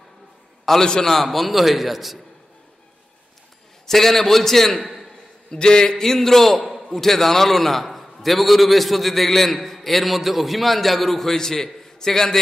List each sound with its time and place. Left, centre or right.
0.7 s a man's voice: centre
3.9 s a man's voice: centre
5.5 s a man's voice: left
6.0 s a man's voice: centre